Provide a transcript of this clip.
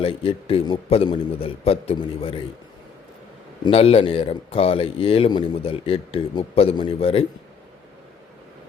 8:30 மணி முதல் 10 மணி வரை. நல்ல நேரம் காலை 7 மணி முதல் 8:30 மணி வரை.